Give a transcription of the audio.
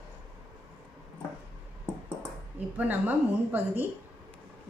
இப்போ நம்ம முன்பகுதி.